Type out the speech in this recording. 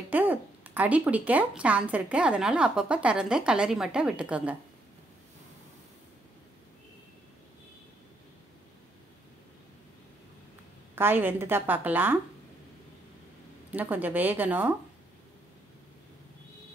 அடி பிடிக்க சான்ஸ் இருக்குது. அதனால் அப்பப்போ திறந்து கலரி மட்டும் விட்டுக்கோங்க. காய் வெந்துதான் பார்க்கலாம். இன்னும் கொஞ்சம் வேகணும்.